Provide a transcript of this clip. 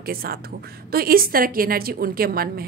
के साथ हो। तो इस तरह की एनर्जी उनके मन में है।